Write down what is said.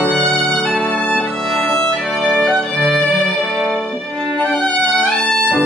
(no speech)